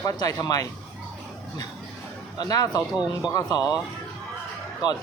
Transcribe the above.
วัดใจทำไม หน้าเสาธงบขส ก่อน